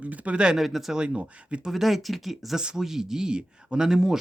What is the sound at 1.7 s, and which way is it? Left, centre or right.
Speech, centre.